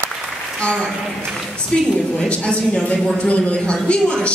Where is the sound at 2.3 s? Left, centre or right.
Left.